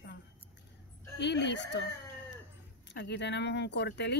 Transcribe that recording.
Y listo. Aquí tenemos un corte.